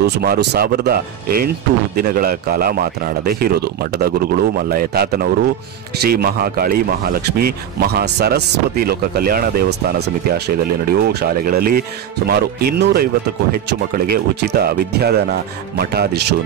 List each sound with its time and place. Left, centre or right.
0.0 s speech: right
14.1 s speech: right